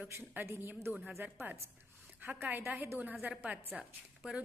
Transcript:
संरक्षण अधिनियम 2005. हा कायदा आहे 2005चा, परंतु.